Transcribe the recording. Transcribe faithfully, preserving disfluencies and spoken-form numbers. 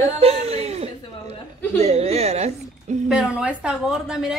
De veras. Pero no está gorda, mira.